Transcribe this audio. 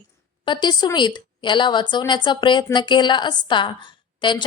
पती सुमित याला वाचवण्याचा प्रयत्न केला असता त्यांच्या.